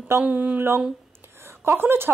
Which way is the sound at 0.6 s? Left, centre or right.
Right.